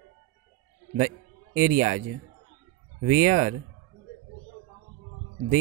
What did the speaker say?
The areas where they